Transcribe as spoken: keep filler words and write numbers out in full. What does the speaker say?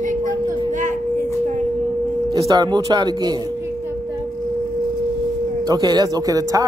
Picked up the back, it started moving. It started moving. Try it again. Picked up that. Okay, that's okay. The tire.